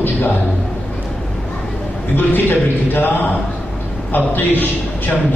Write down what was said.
قال؟ يقول كتب الكتاب أعطيك كم.